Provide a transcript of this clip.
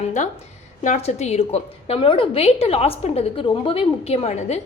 தான் நார்ச்சத்து இருக்கும். நம்மளோட வெயிட்டை லாஸ் பண்ணுறதுக்கு ரொம்பவே முக்கியமானது.